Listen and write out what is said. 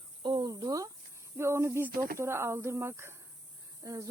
Oldu ve onu biz doktora aldırmak.